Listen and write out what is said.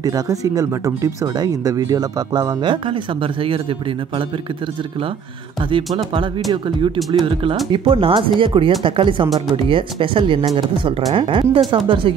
ரகசியங்கள் மற்றும் டிப்ஸோட இந்த வீடியோவில் பார்க்கலாம் வாங்க. தக்காளி சாம்பார் செய்கிறது எப்படின்னு பல பேருக்கு தெரிஞ்சிருக்கலாம். அதே போல் பல வீடியோக்கள் யூடியூப்லேயும் இருக்கலாம். இப்போ நான் செய்யக்கூடிய தக்காளி சாம்பாரினுடைய ஸ்பெஷல் என்னங்கிறத சொல்கிறேன். இந்த சாம்பார்.